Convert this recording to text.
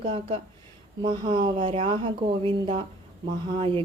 గాక. మహావరాహ గోవింద. మహాయజ్ఞ.